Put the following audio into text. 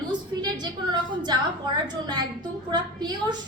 Loose ফিটের যে কোনো রকম জামা পরার জন্য একদম পুরো পিওর।